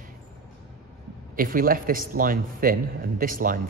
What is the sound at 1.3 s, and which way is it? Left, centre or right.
Speech, right.